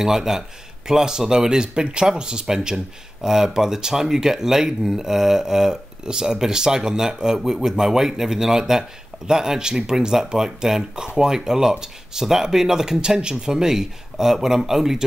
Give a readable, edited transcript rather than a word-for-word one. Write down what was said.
Like that. Plus, although it is big travel suspension, by the time you get laden, a bit of sag on that with my weight and everything like that, that actually brings that bike down quite a lot. So that would be another contention for me when I'm only doing